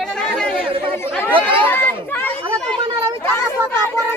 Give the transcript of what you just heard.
आता तुम्हाला विचारा स्वतः.